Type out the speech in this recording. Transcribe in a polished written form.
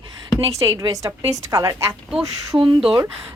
Next এই ড্রেসটা paste colour, এত সুন্দর।